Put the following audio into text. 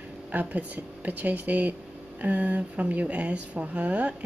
I purchased it from US for her.